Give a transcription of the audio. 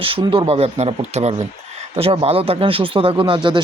সুন্দরভাবে আপনারা পড়তে পারবেন। তো সবাই ভালো থাকেন, সুস্থ থাকুন। আর যাদের